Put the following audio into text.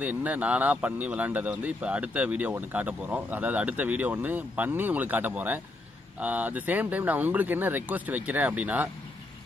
என்ன நானாக பண்ணி விளாண்டதை வந்து இப்போ அடுத்த வீடியோ ஒன்று காட்ட போகிறோம். அதாவது அடுத்த வீடியோ ஒன்று பண்ணி உங்களுக்கு காட்ட போகிறேன். At the same time நான் உங்களுக்கு என்ன ரெக்வஸ்ட் வைக்கிறேன் அப்படின்னா,